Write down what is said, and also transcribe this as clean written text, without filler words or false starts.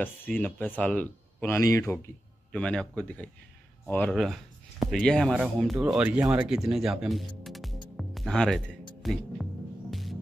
80-90 साल पुरानी ईंट होगी जो मैंने आपको दिखाई। और तो यह है हमारा होम टूर और ये हमारा किचन है जहाँ पे हम नहा रहे थे, नहीं।